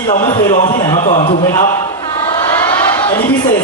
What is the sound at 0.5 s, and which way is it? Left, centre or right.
Speech, left.